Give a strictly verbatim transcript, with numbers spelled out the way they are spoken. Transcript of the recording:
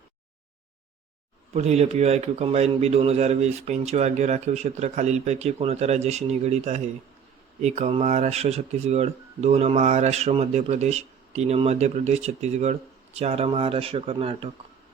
पुढील P Y Q combine बी दोन हजार वीस. पेंच वाघ्य राखीव क्षेत्र खालीलपैकी कोणत्या राज्याशी निगडीत आहे? एक महाराष्ट्र छत्तीसगड, दोन महाराष्ट्र मध्य प्रदेश, तीन मध्य प्रदेश छत्तीसगड, चार महाराष्ट्र कर्नाटक.